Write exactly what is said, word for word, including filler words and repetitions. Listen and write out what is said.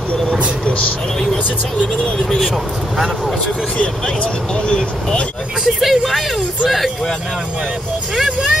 Oh no, you want to tell him. Shocked. Hannibal. I can see Wales, look. We are now in Wales. We're in Wales.